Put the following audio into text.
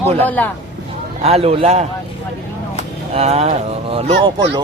Lola. Ah, Lola. Ah, oo. Loo ko, loo.